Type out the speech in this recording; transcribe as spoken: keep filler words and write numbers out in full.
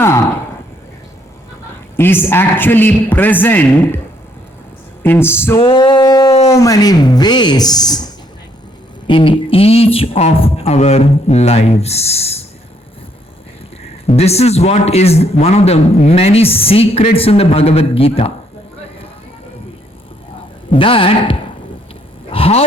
Is actually present in so many ways in each of our lives. This is what is one of the many secrets in the Bhagavad Gita. That how